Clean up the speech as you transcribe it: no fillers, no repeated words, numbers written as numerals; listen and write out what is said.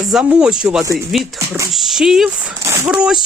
Замочувати від хрущів в.